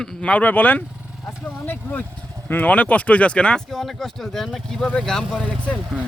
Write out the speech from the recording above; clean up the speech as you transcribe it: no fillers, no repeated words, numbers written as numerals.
মাহবুব ভাই বলেন। আজকে অনেক রোদ। অনেক কষ্ট হয়েছে আজকে না? আজকে অনেক কষ্ট, দেখেন না কিভাবে ঘাম পড়ে দেখছেন।